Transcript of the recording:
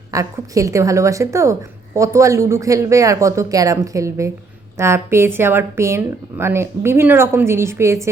আর খুব খেলতে ভালোবাসে তো, কত আর লুডো খেলবে আর কত ক্যারাম খেলবে। তার পেয়েছে আবার পেন, মানে বিভিন্ন রকম জিনিস পেয়েছে।